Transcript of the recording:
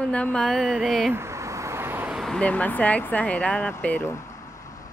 Una madre demasiado exagerada, pero.